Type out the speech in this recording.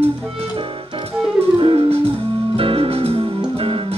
(no speech)